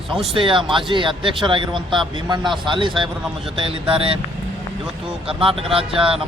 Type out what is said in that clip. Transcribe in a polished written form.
ಸಂಸ್ಥೆಯ ಮಾಜಿ ಅಧ್ಯಕ್ಷರಾಗಿರುವಂಥ ಭೀಮಣ್ಣ ಸಾಲಿ ಸಾಹೇಬರು ನಮ್ಮ ಜೊತೆಯಲ್ಲಿದ್ದಾರೆ. ಇವತ್ತು ಕರ್ನಾಟಕ ರಾಜ್ಯ ನಮ್ಮ.